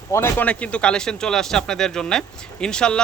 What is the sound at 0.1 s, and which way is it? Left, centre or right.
Speech, centre.